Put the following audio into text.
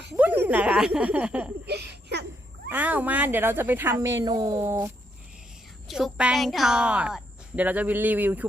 บุญนะคะ อ้าวมาเดี๋ยวเราจะไปทำเมนู ชุบแป้งทอด เดี๋ยวเราจะรีวิวชุบ